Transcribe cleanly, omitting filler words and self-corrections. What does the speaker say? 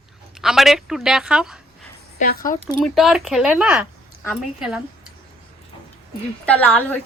আমার একটু দেখাও দেখাও, তুমি তো আর খেলে না, আমি খেলাম। জিভটা লাল হয়েছে।